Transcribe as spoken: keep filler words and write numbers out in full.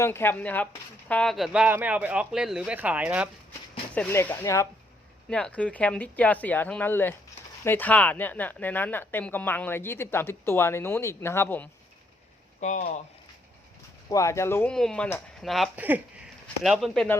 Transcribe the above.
รื่องแคมเนี่ยครับ ถ้าเกิดว่าไม่เอาไปออกเล่นหรือไปขายนะครับ เศษเหล็กอ่ะเนี่ยครับ เนี่ยคือแคมที่เจียเสียทั้งนั้นเลย ในถาดเนี่ยเนี่ยในนั้นอ่ะเต็มกำมังเลยยี่สิบสามสิบตัวในนู้นอีกนะครับผม ก็ กว่าจะรู้มุมมันอะนะครับ แล้วมันเป็นอะไร